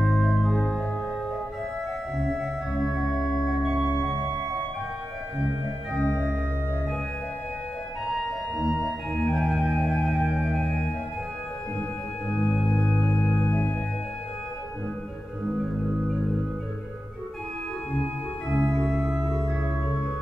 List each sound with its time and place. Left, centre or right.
0.1 s organ: centre
2.1 s organ: centre
2.9 s music: centre
8.7 s organ: centre
9.8 s music: centre
12.7 s music: centre
18.5 s organ: centre